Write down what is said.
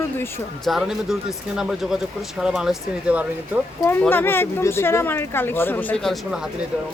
200। যারা নেবে দ্রুত স্ক্রিন নাম্বার যোগাযোগ করে সারা বাংলাদেশ থেকে নিতে পারবেন কিন্তু। ঘরে কম দামে একদম বসে ভিডিও দেখবেন, সেরা মানের কালেকশন ঘরে বসে দেখেন। কালেকশন হাতে নিতে পারবেন।